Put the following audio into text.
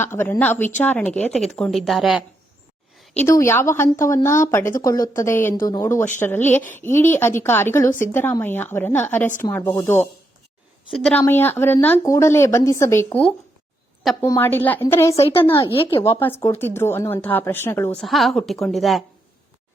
ಅವರನ್ನ ವಿಚಾರಣೆಗೆ ತೆಗೆದುಕೊಂಡಿದ್ದಾರೆ. ಇದು ಯಾವ ಹಂತವನ್ನ ಪಡೆದುಕೊಳ್ಳುತ್ತದೆ ಎಂದು ನೋಡುವಷ್ಟರಲ್ಲಿ ಇಡಿ ಅಧಿಕಾರಿಗಳು ಸಿದ್ದರಾಮಯ್ಯ ಅವರನ್ನ ಅರೆಸ್ಟ್ ಮಾಡಬಹುದು. ಸಿದ್ದರಾಮಯ್ಯ ಅವರನ್ನ ಕೂಡಲೇ ಬಂಧಿಸಬೇಕು. ತಪ್ಪು ಮಾಡಿಲ್ಲ ಎಂದರೆ ಸೈಟನ್ನ ಏಕೆ ವಾಪಸ್ ಕೊಡ್ತಿದ್ರು ಅನ್ನುವಂತಹ ಪ್ರಶ್ನೆಗಳು ಸಹ ಹುಟ್ಟಿಕೊಂಡಿದೆ.